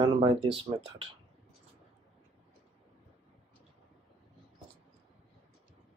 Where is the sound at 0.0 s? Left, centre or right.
Centre.